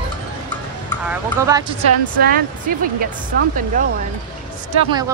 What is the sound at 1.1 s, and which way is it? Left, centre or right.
Speech, centre.